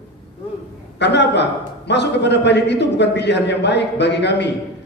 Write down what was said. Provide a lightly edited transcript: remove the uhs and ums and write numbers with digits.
Karena apa? Masuk kepada pailit itu bukan pilihan yang baik bagi kami.